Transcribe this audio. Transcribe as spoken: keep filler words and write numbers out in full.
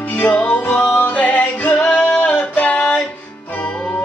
ようで Good time。